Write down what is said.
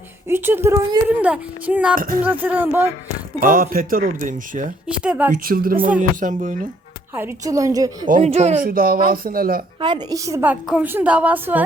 3 yıldır oynuyorum da şimdi ne yaptığımızı hatırlayalım. Bu Aa, Peter oradaymış ya. İşte bak. 3 yıldır mı oynuyorsun sen bu oyunu? Hayır, 3 yıl önce. önce Oğlum komşu oynadım. davası ne la? Hayır, işte bak, komşunun davası var.